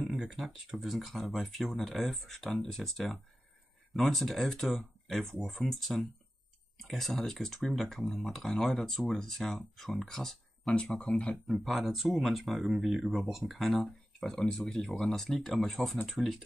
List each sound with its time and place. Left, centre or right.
0.7 s speech: centre
11.1 s speech: left
11.4 s speech: centre